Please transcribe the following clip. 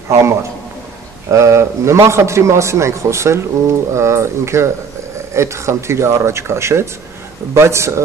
համար։ Նման խնդրի մասին ենք խոսել ու ինքը այդ խնդիրը առաջ քաշեց, բայց։